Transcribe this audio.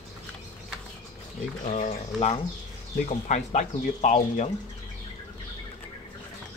នេះឡើងនេះកំផែងស្ដាច់គឺវាប៉ោងអញ្ចឹង។